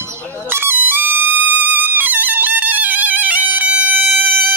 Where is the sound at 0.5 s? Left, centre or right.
Right.